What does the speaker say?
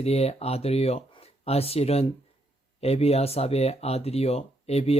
아들이요 아실은 에비아삽의 아들이요.